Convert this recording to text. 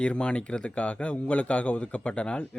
தீர்மானிக்கிறதுக்காக உங்களுக்காக ஒதுக்கப்பட்ட நாள்.